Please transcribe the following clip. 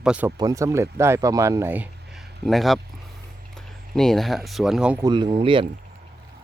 ประสบผลสำเร็จได้ประมาณไหน นะครับ นี่นะฮะสวนของคุณลุงเลี่ยน